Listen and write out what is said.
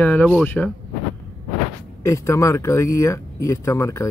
De la boya, esta marca de guía y esta marca de